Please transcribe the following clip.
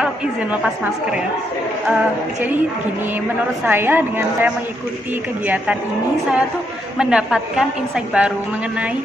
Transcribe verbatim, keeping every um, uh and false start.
Izin lepas masker ya. Uh, jadi gini, menurut saya dengan saya mengikuti kegiatan ini, saya tuh mendapatkan insight baru mengenai.